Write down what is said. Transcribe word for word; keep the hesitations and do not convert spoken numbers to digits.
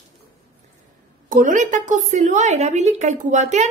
Koloretako zeloa erabili kaiku batean.